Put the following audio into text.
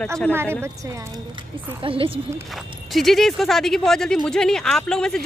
अच्छा अब हमारे बच्चे आएंगे इसी कॉलेज में। जी जी जी, इसको शादी की बहुत जल्दी, मुझे नहीं, आप लोग में से।